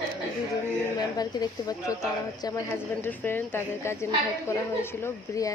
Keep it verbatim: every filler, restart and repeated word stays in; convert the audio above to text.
দুজন মেম্বারকে দেখতে পাচ্ছ, তারা হচ্ছে আমার হাজব্যান্ডের ফ্রেন্ড, তাদের কাছে ইনভাইট করা হয়েছিল বিরিয়ানি।